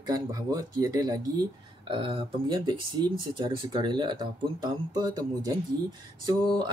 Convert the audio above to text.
Bahawa tiada lagi pemberian vaksin secara sukarela ataupun tanpa temu janji. So